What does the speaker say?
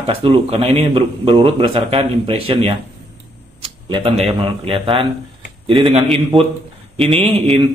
Atas dulu karena ini berurut berdasarkan impression ya. Kelihatan nggak ya? Kelihatan. Jadi dengan input ini,